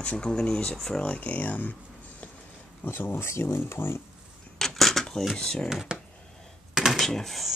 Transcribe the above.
I think I'm gonna use it for like a little fueling point place, or actually I